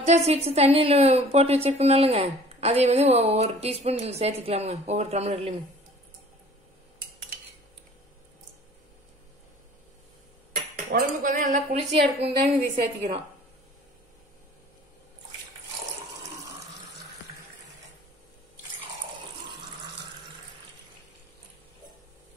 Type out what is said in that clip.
Sabja seeds தண்ணியில் போட்டு வச்சிருக்கனாலுங்க அதை வந்து ஒரு டீஸ்பூன் இதில் சேர்த்திக்கலாமுங்க ஒவ்வொரு டம்ளர்லையும். உடம்புக்கு வந்து நல்லா குளிர்ச்சியாக இருக்கும் தாங்க இதை சேர்த்திக்கிறோம்.